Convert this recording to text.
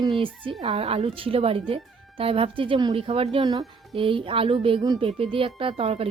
নিয়ে এসেছি, আর আলু ছিল বাড়িতে, তাই ভাবছি যে মুড়ি খাওয়ার জন্য এই আলু বেগুন পেঁপে দিয়ে একটা তরকারি।